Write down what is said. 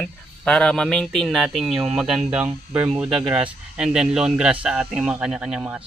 Para ma-maintain natin yung magandang Bermuda grass and then lawn grass sa ating mga kanya-kanyang mga.